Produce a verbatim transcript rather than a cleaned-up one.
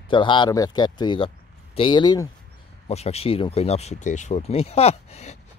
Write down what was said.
Től három kettőig a télin, most meg sírunk, hogy napsütés volt, mi? Ha!